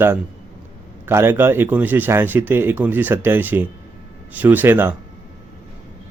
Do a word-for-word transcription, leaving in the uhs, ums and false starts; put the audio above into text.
कार्यकाळ एकोणीसशे शहाऐंशी ते एकोणीसशे सत्त्याऐंशी, शिवसेना.